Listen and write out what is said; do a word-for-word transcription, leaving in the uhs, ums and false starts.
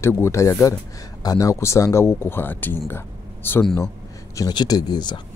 Gw'otayagala anaakusangawo okuhaatinga. So nno kino kitegeeza.